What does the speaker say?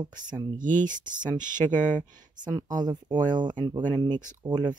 Some yeast, some sugar, some olive oil, and we're going to mix all of